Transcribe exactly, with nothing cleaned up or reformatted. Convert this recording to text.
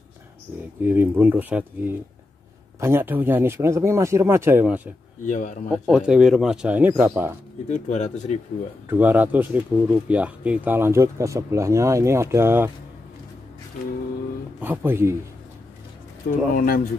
Iki rimbun roset iki. Banyak daunnya ini sebenarnya, tapi masih remaja ya Mas. Iya Pak, remaja. O T W remaja. Ini berapa? Itu dua ratus ribu Pak. dua ratus ribu rupiah. Kita lanjut ke sebelahnya. Ini ada itu apa ini? Itu no name juga.